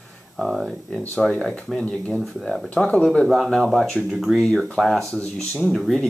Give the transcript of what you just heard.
And so I commend you again for that. But talk a little bit about now about your degree, your classes. You seem to really